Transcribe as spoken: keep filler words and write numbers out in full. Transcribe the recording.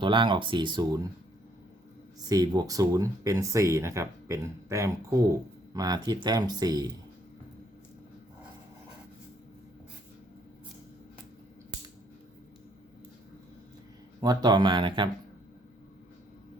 ตัวล่างออก สี่ ศูนย์ สี่บวกศูนย์เป็นสี่นะครับ เป็นแต้มคู่มาที่แต้มสี่ งวดต่อมานะครับ